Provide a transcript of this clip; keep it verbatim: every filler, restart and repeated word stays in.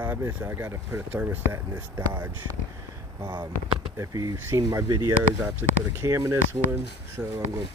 Is I gotta put a thermostat in this Dodge. Um, if you've seen my videos, I actually put a cam in this one, so I'm gonna